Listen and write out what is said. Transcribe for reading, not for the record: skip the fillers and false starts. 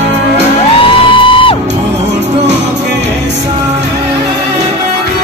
(no speech)